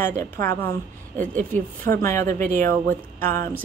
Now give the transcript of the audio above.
A problem, if you've heard my other video with